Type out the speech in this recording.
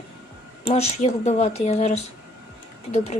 Можеш їх вбивати, я зараз піду.